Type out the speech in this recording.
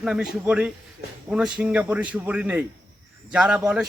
ভিয়েতনামি সুপারি, কোনো সিঙ্গাপুরি সুপারি নেই। যারা বলে।